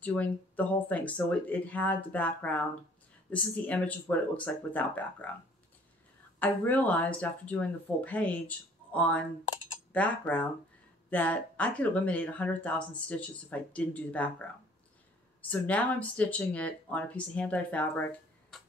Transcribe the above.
Doing the whole thing. So it had the background. This is the image of what it looks like without background. I realized after doing the full page on background that I could eliminate 100,000 stitches if I didn't do the background. So now I'm stitching it on a piece of hand-dyed fabric.